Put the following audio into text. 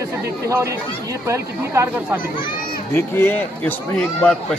से देखते हैं और ये पहल कितनी कारगर साबित होगी? देखिए, इसमें एक बात।